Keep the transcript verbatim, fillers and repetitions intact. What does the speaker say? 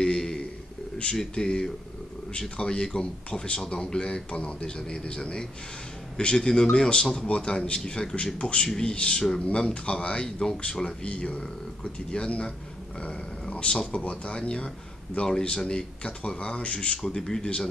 J'ai été, j'ai travaillé comme professeur d'anglais pendant des années et des années. Et j'ai été nommé en Centre-Bretagne, ce qui fait que j'ai poursuivi ce même travail, donc sur la vie euh, quotidienne euh, en Centre-Bretagne, dans les années quatre-vingts jusqu'au début des années.